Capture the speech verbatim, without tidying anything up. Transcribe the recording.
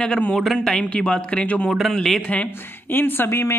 अगर modern time की बात करें, जो मॉडर्न लेथ हैं, इन सभी में।